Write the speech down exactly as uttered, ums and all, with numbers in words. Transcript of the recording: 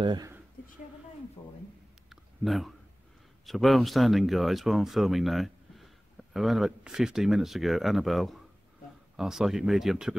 There. Did she have a name for him? No. So where I'm standing, guys, where I'm filming now, around about fifteen minutes ago, Annabelle, our psychic medium, took